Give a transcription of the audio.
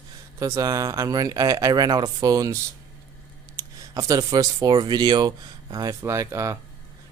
Because I ran out of phones. After the first 4 video, I've like.